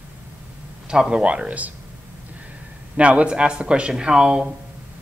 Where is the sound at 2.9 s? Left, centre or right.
Right.